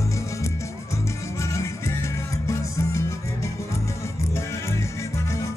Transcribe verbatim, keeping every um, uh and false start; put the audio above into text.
Vámonos para mi tierra, pasar la temporada. Uy, uy, uy, qué buena.